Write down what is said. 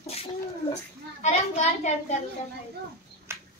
अरे हम गाड़ चढ़ कर।